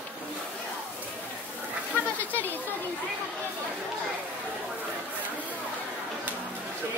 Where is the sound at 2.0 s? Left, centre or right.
Left.